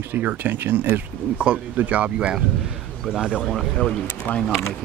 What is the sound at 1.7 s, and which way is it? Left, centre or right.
Speech, right.